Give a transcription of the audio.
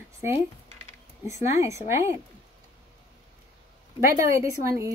See? It's nice, right? By the way, this one